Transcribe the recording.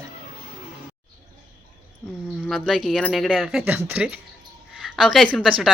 ಮೊದ್ಲಾಕಿ ಏನೋ ನೆಗಡಿ ಆಗಕೈತೆ ಅಂತ್ರಿ, ಅದಕ್ಕೆ ಐಸ್ ಕ್ರೀಮ್ ತರಿಸ್ಬಿಟ್ಟ.